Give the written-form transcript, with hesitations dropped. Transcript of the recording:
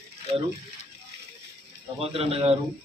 గారు, ప్రభాకర్ అన్న గారు.